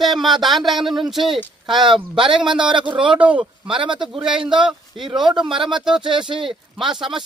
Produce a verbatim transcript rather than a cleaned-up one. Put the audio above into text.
మా దానిరంగ నుంచి బరంగమంద వరకు రోడ్డు మరమ్మతు గురి అయిందో, ఈ రోడ్డు మరమ్మతు చేసి మా సమస్య.